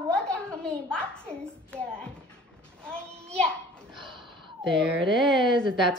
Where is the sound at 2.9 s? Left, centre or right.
Centre.